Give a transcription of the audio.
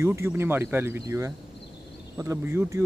یوٹیوب نی ماڑی پہلی ویڈیو ہے، مطلب یوٹیوب۔